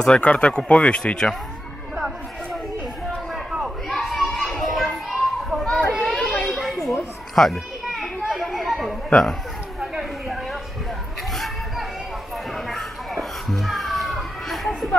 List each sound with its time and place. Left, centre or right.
0.0 s speech: centre
3.9 s children playing: centre
6.1 s children playing: centre
9.1 s music: centre
9.9 s a sound: centre
12.5 s children playing: centre